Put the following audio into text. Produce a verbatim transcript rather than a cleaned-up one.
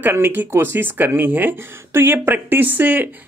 करने की कोशिश करनी है। तो ये प्रैक्टिस।